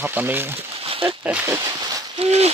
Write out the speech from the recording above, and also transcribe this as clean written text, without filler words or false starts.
ครับตอนนี้